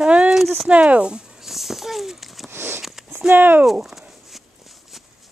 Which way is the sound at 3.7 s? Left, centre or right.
Centre.